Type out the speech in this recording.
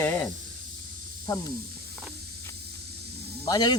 참 만약에.